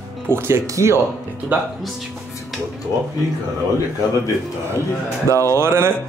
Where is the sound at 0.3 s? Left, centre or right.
Right.